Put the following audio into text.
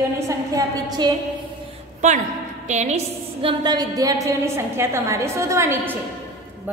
સંખ્યા આપી છે, પણ ટેનિસ ગમતા વિદ્યાર્થીઓની સંખ્યા તમારે શોધવાની જ છે.